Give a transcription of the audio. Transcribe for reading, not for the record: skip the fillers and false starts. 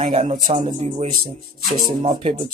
I ain't got no time to be wasting. Chasing my paper.